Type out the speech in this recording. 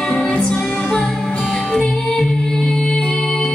总关你。